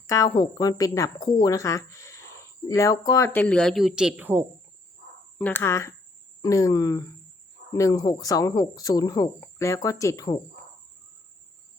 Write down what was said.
96 มันเป็นดับคู่นะคะ แล้วก็จะเหลืออยู่ 76 นะคะ 1 16 26 06 แล้วก็ 76